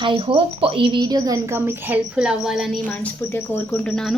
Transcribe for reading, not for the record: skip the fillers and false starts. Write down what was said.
I hope ఈ video కనుక మీకు హెల్ప్ఫుల్ అవ్వాలని మనస్ఫూర్తిగా కోరుకుంటున్నాను.